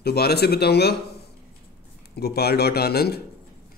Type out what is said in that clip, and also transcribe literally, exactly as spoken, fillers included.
दोबारा से बताऊंगा, गोपाल डॉट आनंद।